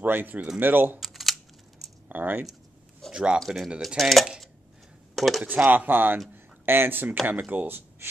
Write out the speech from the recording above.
Right through the middle. All right, drop it into the tank, put the top on, add some chemicals,